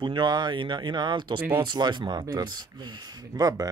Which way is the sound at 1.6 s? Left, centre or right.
Right.